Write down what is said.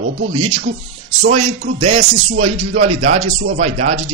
ou político só encrudece sua individualidade e sua vaidade.